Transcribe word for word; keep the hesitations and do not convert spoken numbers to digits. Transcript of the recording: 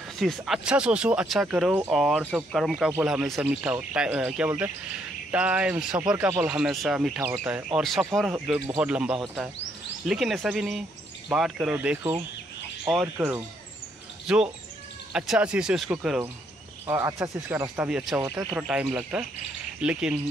चीज़ अच्छा सोचो, अच्छा करो और सब कर्म का फल हमेशा मीठा होता है। क्या बोलते हैं, टाइम सफ़र का फल हमेशा मीठा होता है और सफ़र बहुत लंबा होता है। लेकिन ऐसा भी नहीं, बात करो, देखो और करो, जो अच्छा चीज़ है उसको करो और अच्छा चीज़ का रास्ता भी अच्छा होता है, थोड़ा टाइम लगता है लेकिन।